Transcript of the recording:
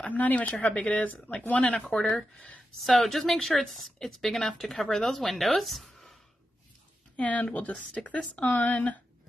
I'm not even sure how big it is, like 1 1/4. So just make sure it's big enough to cover those windows. And we'll just stick this on.